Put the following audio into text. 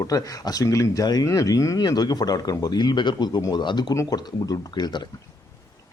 ಕೊಟ್ಟರೆ ಆ ಸ್ವಿಂಗಲ್ಲಿ ಜೈ ಜಿಂಗ್ ಅಂತ ಹೋಗಿ ಫೋಟೋ ಹೊಡ್ಕೊಬೋದು. ಇಲ್ಲಿ ಬೇಕಾದ್ರೆ ಕೂತ್ಕೊಬೋದು, ಅದಕ್ಕೂ ದುಡ್ಡು ಕೇಳ್ತಾರೆ.